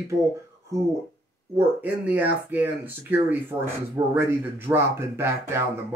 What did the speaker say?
People who were in the Afghan security forces were ready to drop and back down the